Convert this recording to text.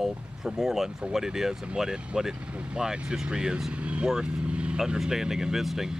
For Mooreland, for what it is and why its history is worth understanding and visiting.